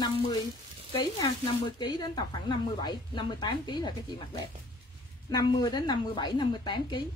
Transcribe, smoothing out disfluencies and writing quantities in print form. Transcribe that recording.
50 kg ha, 50 kg đến tầm khoảng 57, 58 kg là cái chị mặc đẹp. 50 đến 57, 58 kg.